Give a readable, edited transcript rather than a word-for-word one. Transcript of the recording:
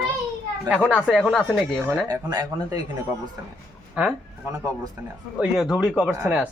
এখন আছে নাকি ওখানে? এখন তো এখানে কবরস্থানে। হ্যাঁ, এখন কবরস্থানে আছে। ওই যে ধুবড়ি কবরস্থানে আছে।